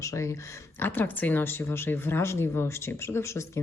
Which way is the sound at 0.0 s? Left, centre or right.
Centre.